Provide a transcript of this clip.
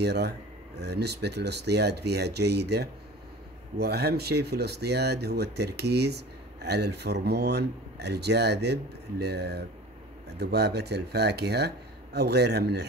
نسبة الاصطياد فيها جيدة، وأهم شيء في الاصطياد هو التركيز على الفرمون الجاذب لذبابة الفاكهة أو غيرها من.